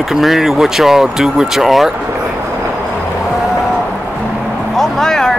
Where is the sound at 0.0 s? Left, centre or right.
Centre.